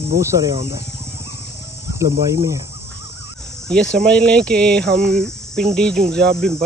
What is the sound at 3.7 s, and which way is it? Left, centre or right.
Speech, centre.